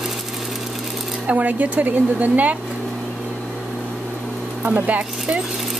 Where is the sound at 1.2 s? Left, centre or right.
Right.